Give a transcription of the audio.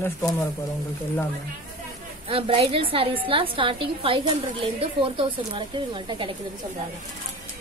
Stone work வரும் உங்களுக்கு எல்லாமே. பிரைடல் சாரீஸ்லாம் ஸ்டார்டிங் 500லேருந்து 4000 வரைக்கும் எங்கள்கிட்ட கிடைக்குதுன்னு சொல்றாங்க.